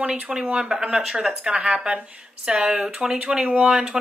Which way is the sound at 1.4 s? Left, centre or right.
Right.